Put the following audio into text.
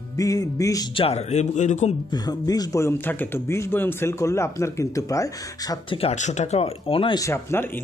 20 jar এরকম 20 বয়ম থাকে। তো 20 বয়ম সেল করলে আপনার কিন্তু প্রায় 700 থেকে 800 টাকা অনায়াসে আপনার।